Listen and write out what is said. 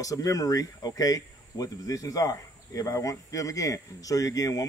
Some memory, okay, what the positions are. Everybody want to film again. Show you again one.